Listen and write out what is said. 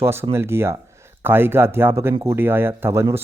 നൽകിയ കായിക അധ്യാപകൻ കൂടിയായ തവനൂർ.